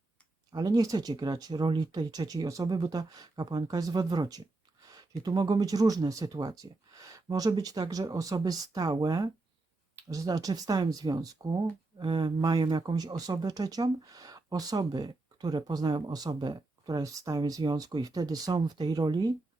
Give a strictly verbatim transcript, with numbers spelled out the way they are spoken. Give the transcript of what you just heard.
Ale nie chcecie grać roli tej trzeciej osoby, bo ta kapłanka jest w odwrocie. Czyli tu mogą być różne sytuacje. Może być tak, że osoby stałe, znaczy w stałym związku, y, mają jakąś osobę trzecią, osoby, które poznają osobę, która jest w stałym związku i wtedy są w tej roli.